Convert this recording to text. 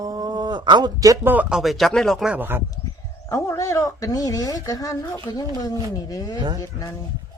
เอาเจ็ดบ่เอาไปจับในล็อกมาบ่ครับ เอาเลยหรอกกันนี่เด้ก็หันเฮาก็ยังเบิ่งอยู่นี่เด้ ฮะ เจ็ดนะนี่